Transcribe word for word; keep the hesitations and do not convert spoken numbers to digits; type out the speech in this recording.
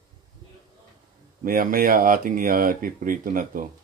Maya-maya ating ipiprito na to.